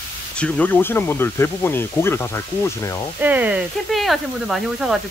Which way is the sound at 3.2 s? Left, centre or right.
Centre.